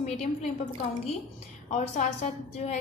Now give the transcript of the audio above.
Medium flame पर पकाऊंगी और साथ साथ जो है।